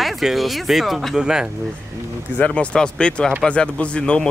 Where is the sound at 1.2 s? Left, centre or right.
Centre.